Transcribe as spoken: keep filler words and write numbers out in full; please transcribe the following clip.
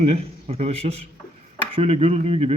Şimdi arkadaşlar, şöyle görüldüğü gibi.